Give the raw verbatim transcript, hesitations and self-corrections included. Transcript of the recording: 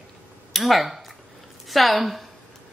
Okay. So.